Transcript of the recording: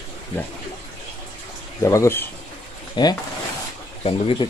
Udah. Udah bagus. Bukan begitu.